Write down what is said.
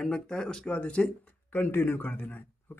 लगता है। उसके बाद इसे कंटिन्यू कर देना है।